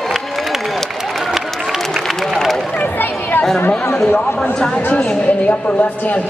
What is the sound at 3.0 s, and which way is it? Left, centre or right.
Chatter, left.